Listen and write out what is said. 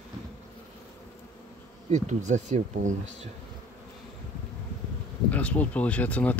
И тут засев полностью. Расплод получается на.